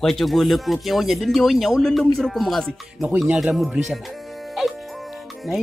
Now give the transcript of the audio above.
Kwachugule kuke onya dindi onya ulolo musiro kumukhasi, nokhwinyalira mudirisha baba. Ai! Na